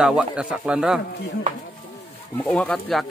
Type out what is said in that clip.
Dawa sa Aklan ra. Kung makaunga ka